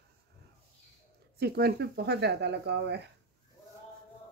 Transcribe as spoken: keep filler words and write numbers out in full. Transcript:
Sequence भी बहुत ज़्यादा लगा हुआ है।